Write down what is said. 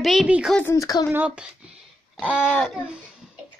Baby cousin's coming up. It's